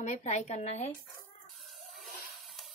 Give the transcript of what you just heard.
हमें फ्राई करना है।